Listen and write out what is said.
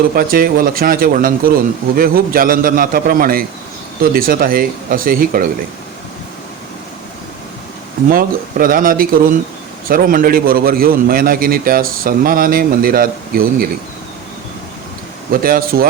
रूपाचे व लक्षणाचे वर्णन करून हुबेहूब जालंधरनाथाप्रमाणे तो दिसत आहे असेही कळविले. मग प्रधानादी करून सर्व मंडळी बरोबर घेऊन मैनाकिनी त्यास सन्मानाने मंदिरात घेऊन गेली व त्या सुवा.